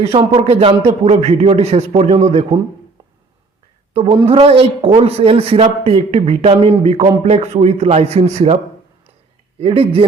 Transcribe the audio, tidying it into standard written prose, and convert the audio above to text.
এই সম্পর্কে জানতে পুরো ভিডিওটি শেষ পর্যন্ত দেখুন। তো বন্ধুরা, এই কোলস এল সিরাপটি একটি vitamin B complex with lysine syrup. এটি